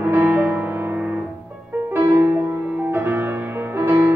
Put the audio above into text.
(no speech)